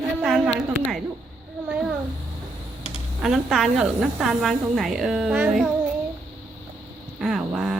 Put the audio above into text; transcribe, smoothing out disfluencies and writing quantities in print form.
น้ำตาลวางตรงไหนลูก ทำไมอ่ะ เอาน้ำตาลก่อนลูกน้ำตาลวางตรงไหนเอ่ วาง ย ตรงนี้ วา